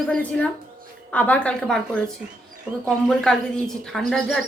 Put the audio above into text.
ফেলেছিলাম, আবার কালকে বার করেছি। ওকে কম্বল কালকে দিয়েছি। ঠান্ডা যা।